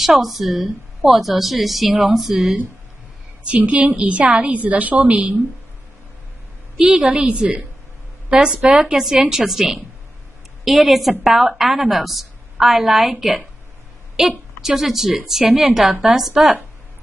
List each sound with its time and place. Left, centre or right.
0.0 s a woman's voice: centre
3.4 s a woman's voice: right
6.8 s a woman's voice: centre
9.0 s a woman's voice: centre
10.9 s a woman's voice: centre
14.2 s a woman's voice: centre